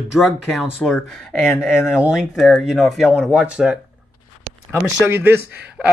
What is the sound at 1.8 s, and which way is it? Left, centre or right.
Speech, left.